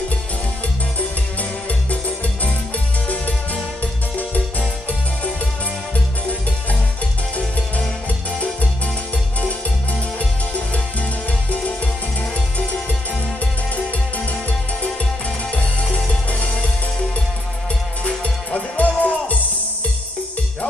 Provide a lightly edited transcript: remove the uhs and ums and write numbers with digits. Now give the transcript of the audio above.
Continuamos.